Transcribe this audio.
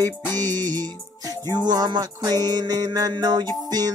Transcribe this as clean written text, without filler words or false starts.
Baby, you are my queen and I know you feel.